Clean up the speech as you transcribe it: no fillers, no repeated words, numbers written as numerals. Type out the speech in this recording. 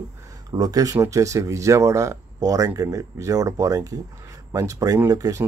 Location వచ్చేసి విజయవాడ పోరంకి అండి. విజయవాడ పోరంకి మంచి ప్రైమ్ లొకేషన్.